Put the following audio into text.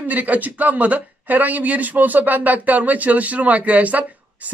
Şimdilik açıklanmadı. Herhangi bir gelişme olsa ben de aktarmaya çalışırım arkadaşlar.